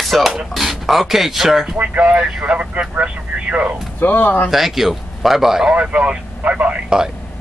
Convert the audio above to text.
So, okay, sir. Sweet guys, you have a good rest of your show. So long. Thank you. Bye-bye. All right, fellas. Bye-bye. Bye.